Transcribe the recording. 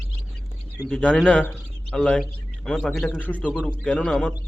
কিন্তু জানি না, আল্লাহ আমার পাখিটাকে সুস্থ করুক, কেননা আমার।